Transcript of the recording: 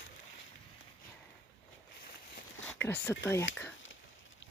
Красота яка.